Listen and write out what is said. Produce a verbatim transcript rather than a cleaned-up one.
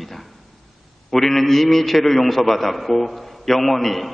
우리는 이미 죄를 용서받았고 영원히.